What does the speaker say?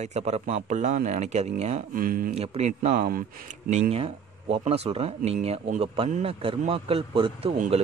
வயிற்றுல பறப்பேன் அப்படிலாம் நினைக்காதீங்க. எப்படின்ட்டுனா நீங்கள் ஓப்பனாக சொல்கிறேன், நீங்கள் உங்கள் பண்ண கர்மாக்கள் பொறுத்து உங்களுக்கு.